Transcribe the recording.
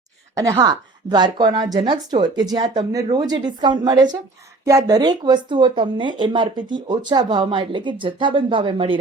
અને હા, દ્વારકાના જનક સ્ટોર કે જ્યાં તમને રોજ ડિસ્કાઉન્ટ મળે છે, ત્યાં દરેક વસ્તુઓ તમને એમઆરપીથી ઓછા ભાવમાં, એટલે કે જથ્થાબંધ ભાવે મળી.